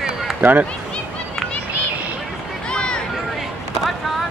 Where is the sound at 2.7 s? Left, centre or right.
Centre.